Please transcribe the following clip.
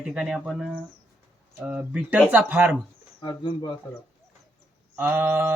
ठिकाणी आपण बिटलचा फार्म अर्जुन बाळासाहेब.